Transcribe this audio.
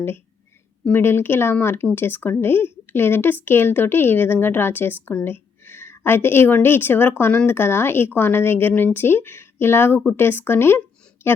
మిడిల్కి ఇలా మార్కింగ్ చేసుకోండి, లేదంటే స్కేల్ తోటి ఈ విధంగా డ్రా చేసుకోండి. అయితే ఇగోండి, ఈ చివర కొన ఉంది కదా, ఈ కొన దగ్గర నుంచి ఇలాగ కుట్టేసుకొని.